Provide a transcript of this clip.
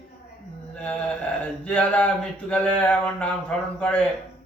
যারা মৃত্যুকালে আমার নাম স্মরণ করে।